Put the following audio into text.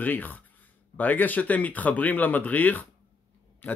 ברגע שאתם מתחברים למדריך,